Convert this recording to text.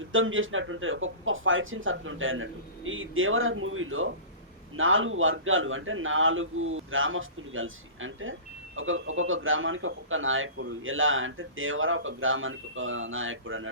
యుద్ధం చేసినట్టుంటాయి. ఒక్కొక్క fight scenes అట్లుంటాయి అన్నట్టు. ఈ దేవర మూవీలో 4 వర్గాలు అంటే 4 గ్రామస్తులు కలిసి, అంటే ఒక్కొక్క గ్రామానికి ఒక్కొక్క నాయకుడు. ఎలా అంటే దేవర ఒక గ్రామానికి ఒక నాయకుడు అన్నట్టు.